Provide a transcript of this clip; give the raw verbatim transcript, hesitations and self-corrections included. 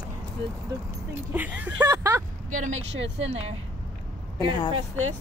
The, the thing. Gotta make sure it's in there. Gotta press this.